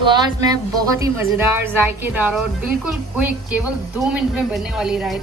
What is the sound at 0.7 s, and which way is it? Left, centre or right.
A woman's voice, centre.